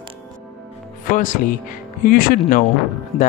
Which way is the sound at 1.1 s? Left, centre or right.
Left.